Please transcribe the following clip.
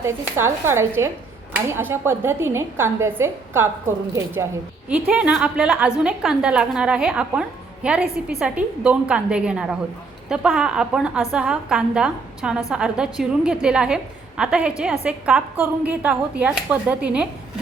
त्याची साल काढायचे आणि अशा पद्धतीने कांद्याचे काप करून घ्यायचे आहे. इथे ना आपल्याला अजून एक कांदा लागणार आहे. आपण ह्या रेसिपीसाठी 2 कांदे घेणार आहोत. तर पहा, आपण असा हा कांदा छान असा अर्धा चिरून घेतलेला आहे. आता ह्याचे असे काप करून घेत आहोत याच पद्धतीने.